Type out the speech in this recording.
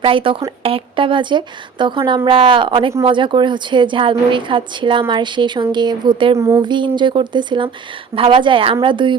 প্রায় তখন 1টা বাজে। তখন আমরা অনেক মজা করে হচ্ছে ঝালমুড়ি খাচ্ছিলাম আর সেই সঙ্গে ভূতের মুভি এনজয় করতেছিলাম। ভাবা যায় আমরা দুই